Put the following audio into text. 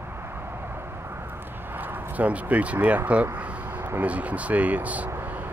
So I'm just booting the app up, and as you can see, it's